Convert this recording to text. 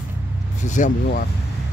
Fizemos uma.